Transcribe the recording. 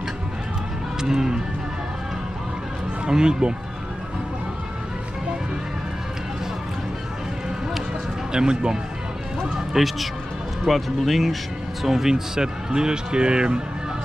É muito bom. É muito bom. Estes 4 bolinhos são 27 liras, que é